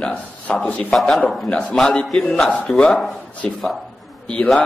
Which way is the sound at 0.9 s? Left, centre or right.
Centre.